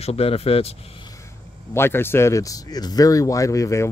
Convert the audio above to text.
Benefits. Like I said, it's very widely available.